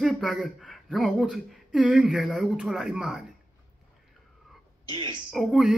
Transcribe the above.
Sibheke njengokuthi iyindlela yokuthola imali. Yes. Okuyi.